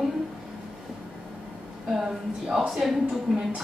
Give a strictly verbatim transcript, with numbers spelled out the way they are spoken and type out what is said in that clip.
Ähm, die auch sehr gut dokumentiert.